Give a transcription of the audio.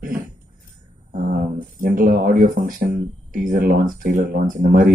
ஜென்ரலாக audio function, teaser launch, trailer launch இந்த மாதிரி.